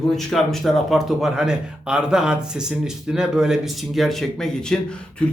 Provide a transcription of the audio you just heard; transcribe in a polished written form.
Bunu çıkarmışlar apar topar, hani Arda hadisesinin üstüne böyle bir sünger çekmek için.